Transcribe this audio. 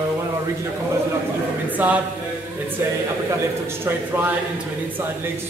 One of our regular combos we like to do from inside. It's a uppercut left hook straight right into an inside leg.